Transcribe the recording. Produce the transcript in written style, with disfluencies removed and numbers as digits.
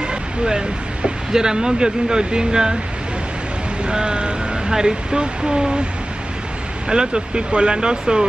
Who else? Jaramogi Oginga Odinga, Harry Thuku, a lot of people, and also